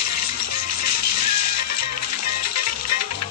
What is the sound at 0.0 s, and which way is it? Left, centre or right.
Music, left.